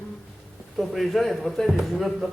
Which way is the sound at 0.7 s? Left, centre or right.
Centre.